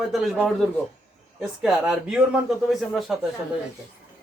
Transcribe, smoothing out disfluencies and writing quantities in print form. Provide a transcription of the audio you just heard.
45 বাহুর দৈর্ঘ্য স্কয়ার। আর বিওর মান কত পেয়েছি আমরা? 27, 27।